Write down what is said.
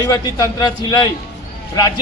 વહીવટી તંત્રથી લઈ રાજ્ય.